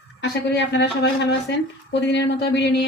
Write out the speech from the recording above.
আশা করি আপনারা সবাই ভালো আছেন। প্রতিদিনের মতো ভিডিও নিয়ে।